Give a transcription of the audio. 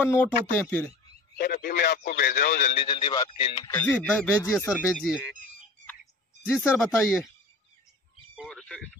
Note होते हैं फिर। सर अभी मैं आपको भेज रहा हूँ, जल्दी जल्दी बात कर जी लीजिए। भेजिए सर, भेजिए। जी सर बताइए। और सर।